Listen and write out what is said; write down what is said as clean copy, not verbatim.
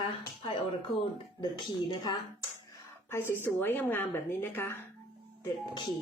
ไพ่ Oracle The Key นะคะ ไพ่สวยๆ งามๆ แบบนี้นะคะ The Key.